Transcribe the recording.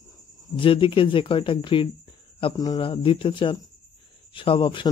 যেদিকে যে কয়টা গ্রিড আপনারা দিতে চান সব অপশন।